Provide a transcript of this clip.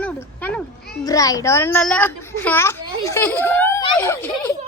Bride ഉണ്ടല്ലോ.